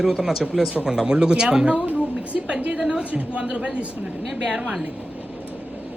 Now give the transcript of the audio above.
తిరుగుతున్నా చెప్పులు వేసుకోకుండా ముళ్ళు గుచ్చుకున్నాయి. ఏమన్నావు నువ్వు? మిక్సీ పని చేయదన్నావు, 100 రూపాయలు తీసుకున్నాడు. నేను బేరం ఆడలేదు.